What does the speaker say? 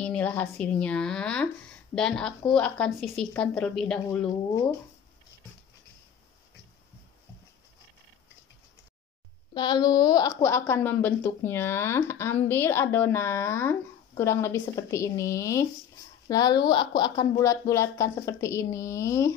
Inilah hasilnya. Dan aku akan sisihkan terlebih dahulu. Lalu aku akan membentuknya. Ambil adonan kurang lebih seperti ini. Lalu aku akan bulat-bulatkan seperti ini.